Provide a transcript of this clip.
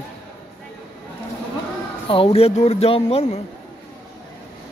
Avruya doğru devam var mı?